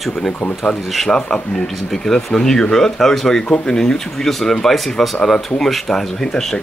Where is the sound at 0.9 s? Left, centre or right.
Centre.